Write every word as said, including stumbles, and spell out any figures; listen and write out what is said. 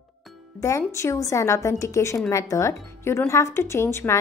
Then choose an authentication method. You don't have to change manually.